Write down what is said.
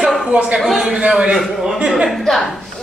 Совхоз, как он любит говорить. Да.